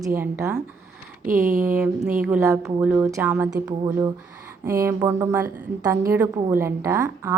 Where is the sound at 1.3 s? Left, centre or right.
Right.